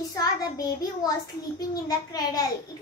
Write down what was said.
She saw the baby was sleeping in the cradle. It